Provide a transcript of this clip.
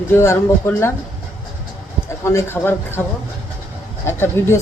Video আরম্ভ করলাম, এখন এই খাবার খাবো। একটা ভিডিও।